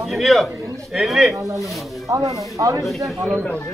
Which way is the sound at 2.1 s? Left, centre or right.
Right.